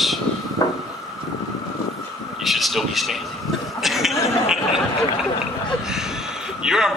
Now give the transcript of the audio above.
You should still be standing. Your